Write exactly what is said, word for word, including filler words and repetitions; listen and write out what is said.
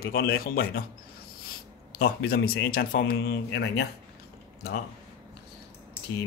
Cái con lờ không bảy đâu. Rồi bây giờ mình sẽ transform em này nhá. Đó. Thì.